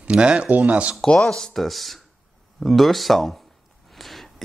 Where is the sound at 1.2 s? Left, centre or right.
Centre.